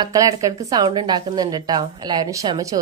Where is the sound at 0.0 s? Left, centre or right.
Centre.